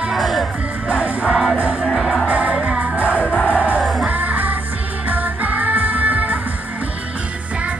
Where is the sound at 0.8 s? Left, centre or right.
Right.